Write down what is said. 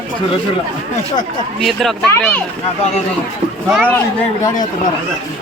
మీ ఇద్దరు ఒక దగ్గరే ఉన్నారు. డాడీ.